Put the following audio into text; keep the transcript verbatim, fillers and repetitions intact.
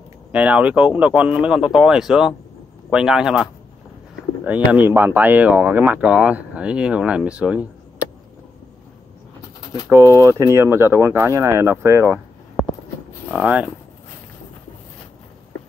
Ngày nào đi câu cũng được con mấy con to to này sướng không? Quay ngang xem nào. Đấy, anh em nhìn bàn tay của cái mặt của nó. Đấy, hôm này mới sướng. Cái câu thiên nhiên mà giật được con cá như này là phê rồi. Đấy.